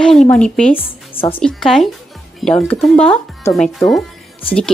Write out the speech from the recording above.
Limau nipis, sos ikan, daun ketumbar, tomato, sedikit.